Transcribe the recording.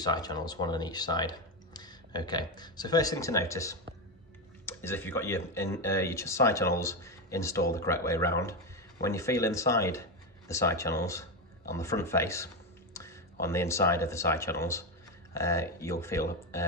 Side channels, one on each side. Okay, so first thing to notice is if you've got your side channels installed the correct way around, when you feel inside the side channels on the front face, on the inside of the side channels, you'll feel